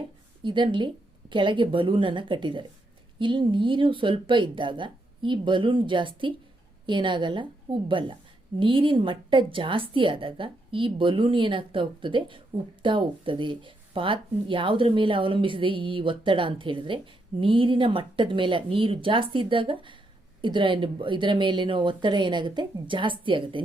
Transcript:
ಇದರಲ್ಲಿ ಕೆಳಗೆ ಬಲೂನನ್ನು ಕಟ್ಟಿದ್ದಾರೆ. ಇಲ್ಲಿ ನೀರು ಸ್ವಲ್ಪ ಇದ್ದಾಗ ಈ ಬಲೂನ್ ಜಾಸ್ತಿ ಏನಾಗಲ್ಲ, ಉಬ್ಬಲ್ಲ. ನೀರಿನ ಮಟ್ಟ ಜಾಸ್ತಿ ಆದಾಗ ಈ ಬಲೂನ್ ಏನಾಗ್ತಾ ಹೋಗ್ತದೆ? ಉಬ್ತಾ ಹೋಗ್ತದೆ. ಯಾವುದ್ರ ಮೇಲೆ ಅವಲಂಬಿಸಿದೆ ಈ ಒತ್ತಡ ಅಂತ ಹೇಳಿದ್ರೆ, ನೀರಿನ ಮಟ್ಟದ ಮೇಲೆ. ನೀರು ಜಾಸ್ತಿ ಇದ್ದಾಗ ಇದರ ಮೇಲಿನ ಒತ್ತಡ ಏನಾಗುತ್ತೆ? ಜಾಸ್ತಿ ಆಗುತ್ತೆ.